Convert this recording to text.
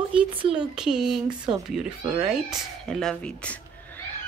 It's looking so beautiful, right? I love it.